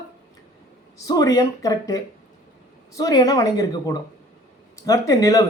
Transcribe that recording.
சூரியன் கரெக்டு, சூரியனை வணங்கியிருக்கக்கூடும். அடுத்து நிலவு.